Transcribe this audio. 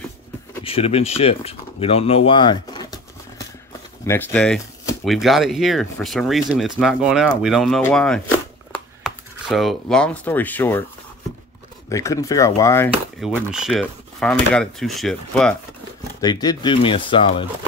You should have been shipped. We don't know why. Next day, we've got it here. For some reason, it's not going out. We don't know why. So, long story short, they couldn't figure out why it wouldn't ship. Finally got it to ship, but they did do me a solid.